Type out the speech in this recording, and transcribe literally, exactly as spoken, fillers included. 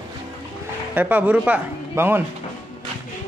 Eh Pak, buru Pak, bangun.